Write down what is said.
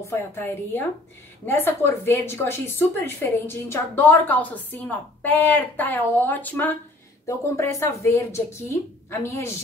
Alfaiataria. Nessa cor verde que eu achei super diferente, gente. Eu adoro calça assim, não aperta, é ótima. Então eu comprei essa verde aqui, a minha é G.